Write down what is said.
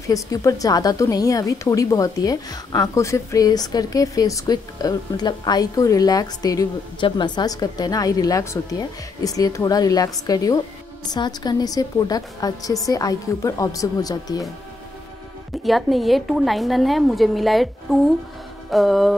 Face के ऊपर ज़्यादा तो नहीं है, अभी थोड़ी बहुत ही है। आंखों से प्रेस करके फेस को एक मतलब आई को रिलैक्स दे रही हूँ। जब मसाज करते हैं ना आई रिलैक्स होती है, इसलिए थोड़ा रिलैक्स कर रही हूँ। मसाज करने से प्रोडक्ट अच्छे से आई के ऊपर ऑब्जर्व हो जाती है। याद नहीं, ये 299 है, मुझे मिला है 2।